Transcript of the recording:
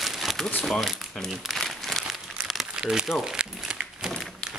It looks fine. I mean, there you go.